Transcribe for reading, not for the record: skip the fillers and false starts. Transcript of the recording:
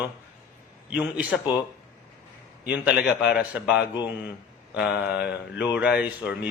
Yung isa po, yun talaga para sa bagong low-rise or